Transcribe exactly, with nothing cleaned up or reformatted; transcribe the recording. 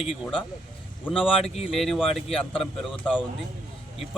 కూడా ఉన్నవాడికి లేనివాడికి అంతరం పెరుగుతూ ఉంది. ఇప్పటి.